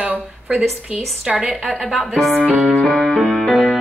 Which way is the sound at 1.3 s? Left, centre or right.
Centre.